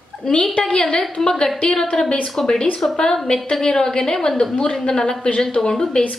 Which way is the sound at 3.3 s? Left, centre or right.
Left.